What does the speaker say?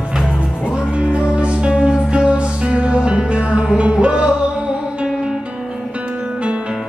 One more spoon of cough syrup now. Whoa.